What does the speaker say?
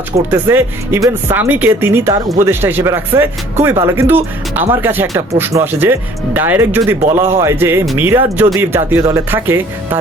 করতেছে, ইভেন সামিকে তিনি তার উপদেষ্টা হিসেবে রাখছে, খুবই ভালো। কিন্তু আমার কাছে একটা প্রশ্ন আসে যে ডাইরেক্ট যদি বলা হয় যে মিরাজ যদি জাতীয় দলে থাকে তাহলে